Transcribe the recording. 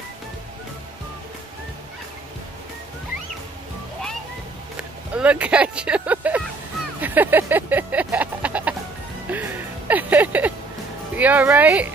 Look at you. You all right?